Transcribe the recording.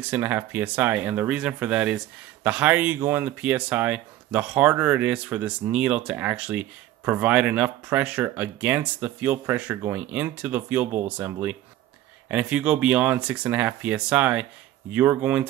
6.5 PSI. And the reason for that is the higher you go in the PSI, the harder it is for this needle to actually provide enough pressure against the fuel pressure going into the fuel bowl assembly. And if you go beyond 6.5 PSI, you're going